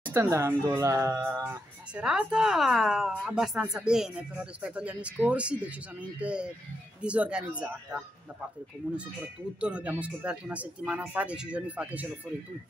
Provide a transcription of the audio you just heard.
Sta andando la serata? Abbastanza bene, però rispetto agli anni scorsi decisamente disorganizzata da parte del comune soprattutto. Noi abbiamo scoperto una settimana fa, 10 giorni fa, che c'ero fuori tutti.